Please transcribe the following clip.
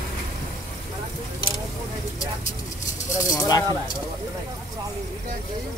রাখেন।